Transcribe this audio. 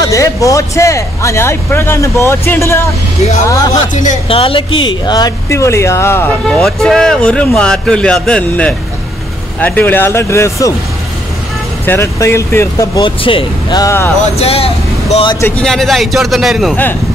അതെ ബോച്ചെ. ആ ഞാൻ ഇപ്പഴാ കാണുന്നത് ബോച്ചെ ഉണ്ടല്ലോ. കലക്കി അടിപൊളി. ആ ബോച്ചെ ഒരു മാറ്റമില്ല, അത് തന്നെ അടിപൊളി. ആളുടെ ഡ്രസ്സും ചിരട്ടയിൽ തീർത്ത ബോച്ചെ. ബോച്ചയ്ക്ക് ഞാനിത് അയച്ചു കൊടുത്തിട്ടുണ്ടായിരുന്നു.